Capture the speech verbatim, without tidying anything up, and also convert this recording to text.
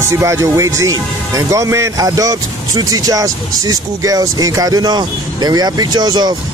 Osinbajo wades in. Then government adopt two teachers, six school girls in Kaduna. Then we have pictures of.